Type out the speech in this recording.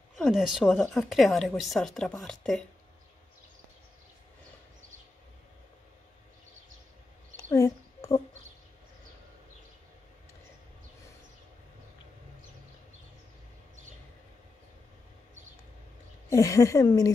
Adesso vado a creare quest'altra parte. Ecco. E mi